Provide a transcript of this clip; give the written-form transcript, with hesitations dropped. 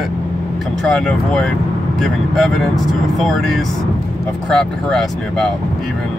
I'm trying to avoid giving evidence to authorities of crap to harass me about, even